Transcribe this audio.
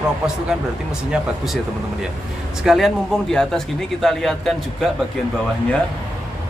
Keropos itu kan berarti mesinnya bagus ya teman-teman ya. Sekalian mumpung di atas gini kita lihatkan juga bagian bawahnya.